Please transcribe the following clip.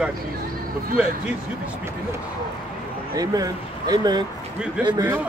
Got Jesus. But if you had Jesus, you'd be speaking this. Amen. Amen. Amen. We are.